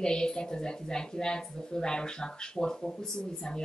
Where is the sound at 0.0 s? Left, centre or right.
Centre.